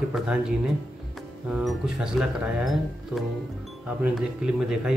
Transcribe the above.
के प्रधान जी ने कुछ फैसला कराया है, तो आपने क्लिप में देखा ही।